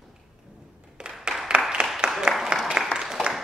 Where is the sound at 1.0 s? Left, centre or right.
Right.